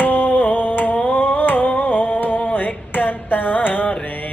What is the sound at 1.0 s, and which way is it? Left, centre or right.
Humming, left.